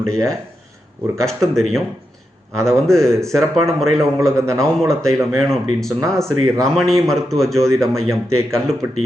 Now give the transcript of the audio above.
ஒரு கஷ்டம் தெரியும். அதை வந்து சிறப்பான முறையில் உங்களுக்கு அந்த நவமூல தைலம் வேணும் அப்படின்னு சொன்னால் ஸ்ரீ ரமணி மருத்துவ ஜோதிட மையம், கல்லுப்பட்டி